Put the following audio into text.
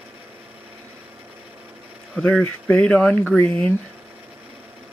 There's Fade On Green.